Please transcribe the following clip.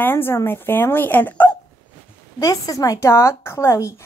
Friends or my family, and oh, this is my dog, Chloe.